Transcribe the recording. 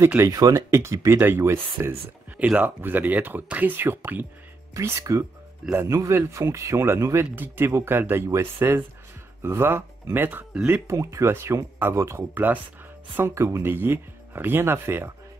Avec l'iPhone équipé d'iOS 16. Et là, vous allez être très surpris puisque la nouvelle fonction, la nouvelle dictée vocale d'iOS 16 va mettre les ponctuations à votre place sans que vous n'ayez rien à faire.